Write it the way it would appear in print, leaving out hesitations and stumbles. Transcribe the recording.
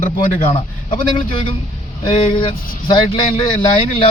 Point കാണാം. അപ്പോൾ നിങ്ങൾ ചോദിക്കും, സൈഡ് ലൈനിൽ ലൈനില്ലാത്ത.